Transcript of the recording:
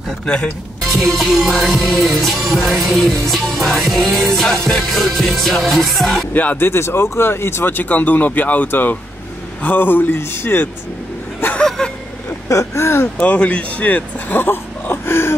Nee. Can't keep my hands, my hands, my hands off the cookie jar. Ja, dit is ook iets wat je kan doen op je auto. Holy shit. Holy shit.